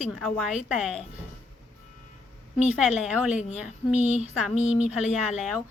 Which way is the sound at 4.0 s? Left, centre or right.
Right.